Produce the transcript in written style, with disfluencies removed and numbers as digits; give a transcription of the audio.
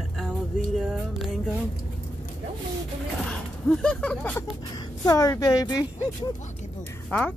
Alavida mango. Don't move for me. Sorry, baby. I